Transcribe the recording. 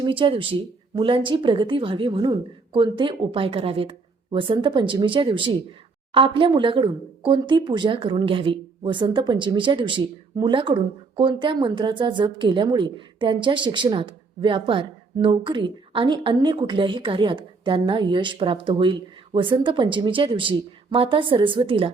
पंचमीच्या दिवशी मुलांची प्रगती व्हावी म्हणून कोणते उपाय करावेत? वसंत पंचमीच्या दिवशी आपल्या मुलाकडून कोणती पूजा करून घ्यावी? वसंत पंचमीच्या दिवशी मुलाकडून कोणत्या मंत्राचा जप केल्यामुळे त्यांच्या शिक्षणात, व्यापार, नोकरी आणि अन्य कुठल्याही कार्यात त्यांना यश प्राप्त होईल? वसंत पंचमीच्या दिवशी माता सरस्वतीला.